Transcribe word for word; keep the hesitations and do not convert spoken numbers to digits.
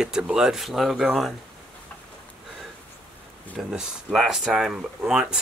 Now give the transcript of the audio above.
Get the blood flow going. I've done this last time once.